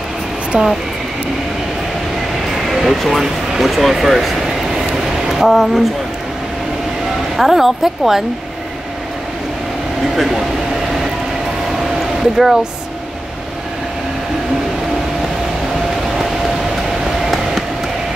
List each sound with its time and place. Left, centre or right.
0.5 s speech: right
2.5 s a sound: centre
3.5 s vehicle: centre
7.3 s speech: centre
10.1 s speech: centre
12.2 s speech: centre